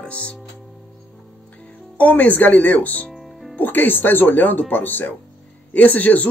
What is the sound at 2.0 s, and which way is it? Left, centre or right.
Speech, left.